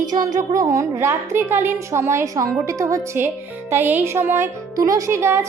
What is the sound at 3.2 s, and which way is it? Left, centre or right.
Speech, right.